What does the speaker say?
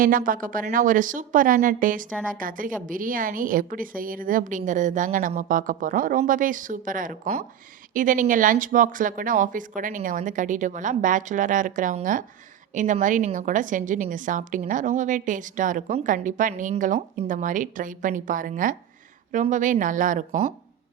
என்ன பார்க்க போகிறோன்னா, ஒரு சூப்பரான டேஸ்ட்டான கத்திரிக்காய் பிரியாணி எப்படி செய்கிறது அப்படிங்கிறது தாங்க நம்ம பார்க்க போகிறோம். ரொம்பவே சூப்பராக இருக்கும். இதை நீங்கள் லஞ்ச் பாக்ஸில் கூட ஆஃபீஸ் கூட நீங்கள் வந்து கட்டிட்டு போகலாம். பேச்சுலராக இருக்கிறவங்க இந்த மாதிரி நீங்கள் கூட செஞ்சு நீங்கள் சாப்பிட்டிங்கன்னா ரொம்பவே டேஸ்ட்டாக இருக்கும். கண்டிப்பாக நீங்களும் இந்த மாதிரி ட்ரை பண்ணி பாருங்கள், ரொம்பவே நல்லாயிருக்கும்.